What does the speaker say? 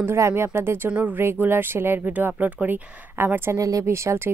বন্ধুরা, আমি আপনাদের জন্য রেগুলার সেলাইয়ের ভিডিও আপলোড করি। আমার চ্যানেলে বিশাল থ্রি।